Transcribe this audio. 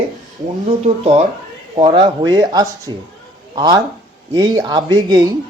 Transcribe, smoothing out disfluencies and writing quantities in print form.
উন্নততর করা হয়ে আসছে। আর এই আবেগেই।